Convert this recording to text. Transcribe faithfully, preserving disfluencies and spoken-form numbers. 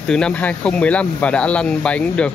Từ năm hai không một lăm và đã lăn bánh được.